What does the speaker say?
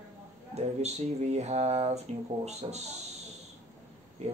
There you see we have new courses. We